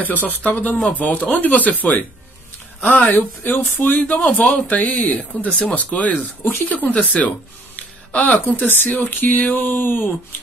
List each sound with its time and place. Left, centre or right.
0.0 s speech: left
8.4 s speech: left